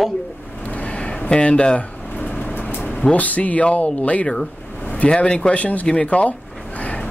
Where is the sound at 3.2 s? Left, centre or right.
Left.